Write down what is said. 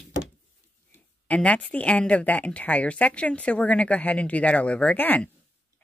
And that's the end of that entire section, so we're going to go ahead and do that all over again.